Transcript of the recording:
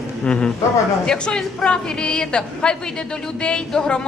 Давай, давай. Якщо він прав или это, хай вийде до людей, до громади.